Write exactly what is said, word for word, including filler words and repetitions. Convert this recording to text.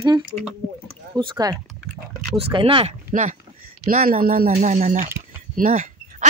Пускай. Пускай. На, на. На, на, на, на, на, на, на. На.